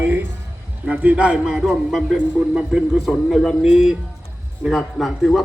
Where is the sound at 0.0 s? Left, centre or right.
Right.